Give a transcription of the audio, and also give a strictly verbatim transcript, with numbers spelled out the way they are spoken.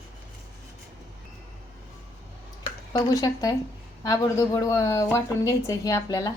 बघू शकताय, आबडधोबड वाटून घ्यायचं हे आपल्याला.